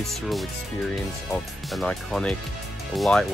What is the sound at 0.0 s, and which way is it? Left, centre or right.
Speech, centre.